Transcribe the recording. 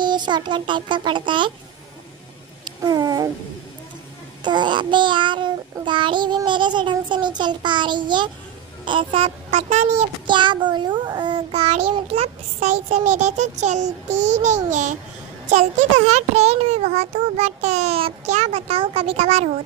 Shortcut type का पड़ता है। तो अबे यार गाड़ी भी मेरे से ढंग से नहीं चल पा रही है, ऐसा पता नहीं अब क्या बोलूँ। गाड़ी मतलब सही से मेरे से चलती नहीं है, चलती तो है, ट्रेन भी बहुत हूँ, बट अब क्या बताऊँ, कभी कभार।